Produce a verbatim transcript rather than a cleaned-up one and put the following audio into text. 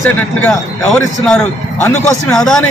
చేసేటట్లుగా వ్యవహరిస్తున్నారు. అందుకోసమే అదాని.